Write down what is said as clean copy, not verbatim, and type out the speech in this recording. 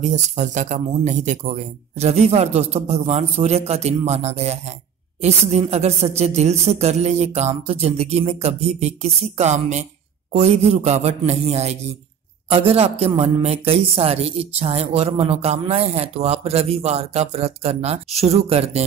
भी असफलता का मुंह नहीं देखोगे। रविवार दोस्तों भगवान सूर्य का दिन माना गया है। इस दिन अगर सच्चे दिल से कर ले ये काम तो जिंदगी में कभी भी किसी काम में कोई भी रुकावट नहीं आएगी। अगर आपके मन में कई सारी इच्छाएं और मनोकामनाएं हैं तो आप रविवार का व्रत करना शुरू कर दें।